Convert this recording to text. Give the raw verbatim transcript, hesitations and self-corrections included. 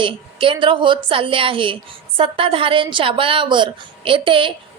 केंद्र होत चालले आहे. सत्ताधाऱ्यांच्या बळावर येथे.